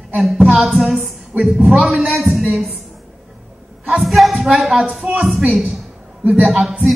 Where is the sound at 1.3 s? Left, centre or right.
Right.